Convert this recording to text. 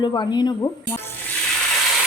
বানিয়ে নেবো।